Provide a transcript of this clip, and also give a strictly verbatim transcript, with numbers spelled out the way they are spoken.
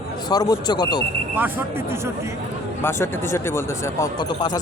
সর্বোচ্চ কত? বাষট্টি তেষট্টি। বাষট্টি তেষট্টি বলতেছে। প- কত? পাঁচ হাজার।